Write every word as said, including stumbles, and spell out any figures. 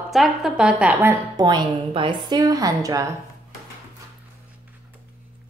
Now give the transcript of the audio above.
Duck the Bug That Went Boing by Sue Hendra.